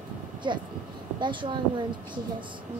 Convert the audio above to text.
Jeffy. Best drawing wins PS.